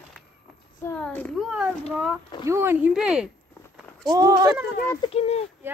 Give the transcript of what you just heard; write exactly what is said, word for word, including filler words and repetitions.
За, юу вэ, bro? Юу вэ, хэн бэ? Оо, намайг яадаг гинэ?